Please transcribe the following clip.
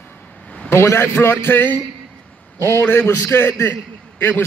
But when that flood came, oh, they were scared then. It was